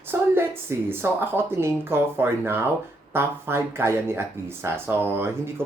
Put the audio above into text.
So, let's see. So, ako tingin ko for now, top 5 kaya ni Ahtisa. So, hindi ko